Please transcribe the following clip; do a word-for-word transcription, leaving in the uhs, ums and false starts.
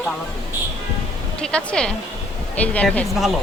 ঠিক আছে, এই যে দেখেন। ভালো।